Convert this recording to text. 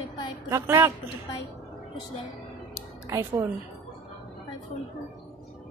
Knock, knock. Who's there? iPhone. iPhone who?